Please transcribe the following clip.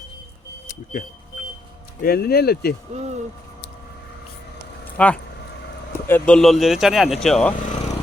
Oke. Iyen nile lecche? Ha. E dol dol jinisani anecche o.